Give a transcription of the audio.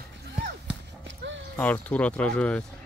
Артур отражает.